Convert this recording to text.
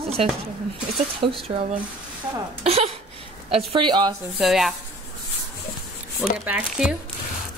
It's a toaster oven. It's a toaster oven. Shut up. That's pretty awesome. So yeah. We'll get back to you.